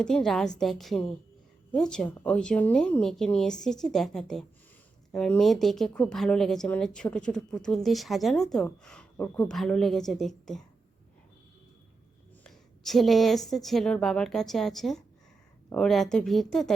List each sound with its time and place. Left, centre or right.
0.0 s speech: centre
12.4 s speech: centre